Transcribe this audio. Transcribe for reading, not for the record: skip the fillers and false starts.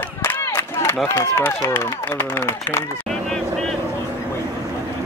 Nothing special other than a change of.